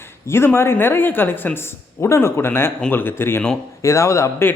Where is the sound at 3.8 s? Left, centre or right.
Left.